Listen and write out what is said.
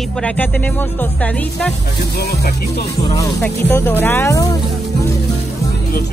Y por acá tenemos tostaditas. Aquí son los taquitos dorados. Taquitos dorados.